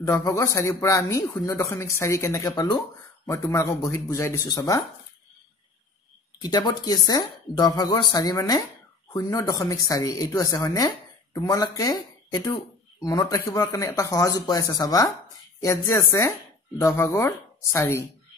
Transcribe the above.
10 ভাগৰ 4ৰ পৰা আমি 0.4 কেনেকে পালো, মই তোমালোকক বহীত বুজাই দিছো, চাবা। কিতাপত কি আছে? 10 ভাগৰ 4 মানে 0.4 এইটো আছে, হয়নে? তোমালোকে এইটো মনত ৰাখিবৰ কাৰণে এটা সহজ উপায় আছে, চাবা। ইয়াত যে আছে 10 ভাগৰ 4।